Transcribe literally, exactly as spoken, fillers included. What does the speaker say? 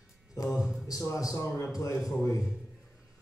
So this is the last song we're gonna play before we.